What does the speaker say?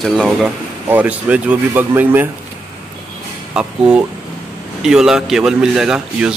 चलना होगा। और इसमें जो भी बर्गमैन में आपको ये वाला केबल मिल जाएगा।